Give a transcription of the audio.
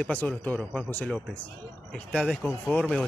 De Paso de los Toros, Juan José López, ¿está desconforme o